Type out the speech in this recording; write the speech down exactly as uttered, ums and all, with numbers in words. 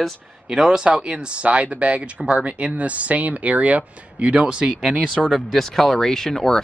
You notice how inside the baggage compartment, in the same area, you don't see any sort of discoloration or